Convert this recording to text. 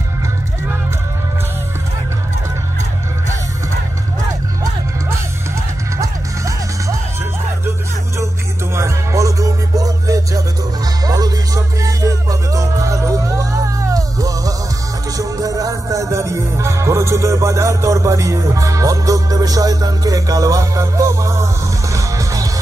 শেষবার যদি সুযোগ দিই তোমায়, বলো তুমি বদলে যাবে তো, বলো দিশা ফিরে পাবে তো ভালো হওয়া। একই সন্ধ্যা রাস্তায় দাঁড়িয়ে কোন ছুতোয় বাজার দর বাড়িয়ে বন্ধক দেবে শয়তানকে কালো আত্মা তোমার।